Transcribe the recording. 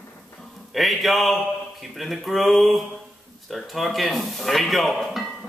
There you go. Keep it in the groove. Start talking. There you go.